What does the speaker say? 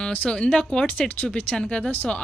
So ఇందాక coat set చూపించాను కదా, సో.